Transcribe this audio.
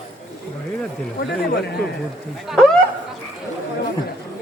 এরা দিল। বুদ্ধি।